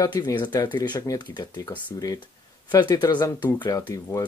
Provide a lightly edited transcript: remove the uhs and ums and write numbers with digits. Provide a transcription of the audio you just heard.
Kreatív nézeteltérések miatt kitették a szűrét. Feltételezem, túl kreatív volt.